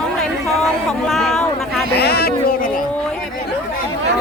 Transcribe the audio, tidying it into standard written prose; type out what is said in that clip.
องแหลมทองของเรานะคะดูโอ้ย